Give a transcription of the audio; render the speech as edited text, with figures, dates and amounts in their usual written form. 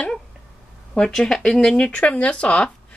And then you trim this off.